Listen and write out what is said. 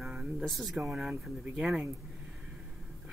On. This is going on from the beginning.